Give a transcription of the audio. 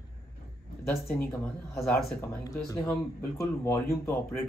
10 से नहीं कमाना, 1000 से कमाएंगे। तो इसलिए हम बिल्कुल वॉल्यूम पे ऑपरेट।